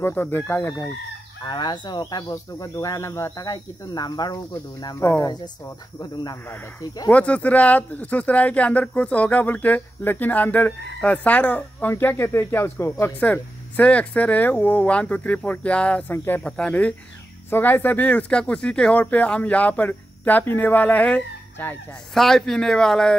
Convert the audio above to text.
को तो देखा है guys. Ara so okai bostu ko dugai na batakai kintu number ko dung, number dé hoise sota ko dung number dé, ठीक है? वो सोच रहा है कि अंदर कुछ होगा बोल के, लेकिन अंदर चार अंक क्या कहते हैं क्या उसको? अक्षर, छह अक्षर है वो, 1 2 3 4 क्या संख्या है पता नहीं। So guys, अभी उसका खुशी के तौर पे हम यहाँ पर क्या पीने वाला है? चाय, चाय। चाय पीने वाला है।